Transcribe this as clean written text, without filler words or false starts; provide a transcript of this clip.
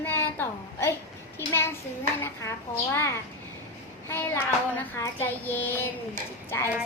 แม่ต่อ เอ้ย ที่แม่ซื้อให้นะคะ เพราะว่า ให้เรานะคะใจเย็นจิตใจ